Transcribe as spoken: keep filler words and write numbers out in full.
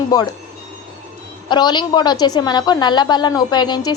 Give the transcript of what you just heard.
Board. Rolling board వచ్చేసి మనకు నల్ల బల్లను ఉపయోగించి.